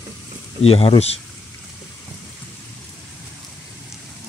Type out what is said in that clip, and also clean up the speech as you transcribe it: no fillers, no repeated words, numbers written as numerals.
Iya harus.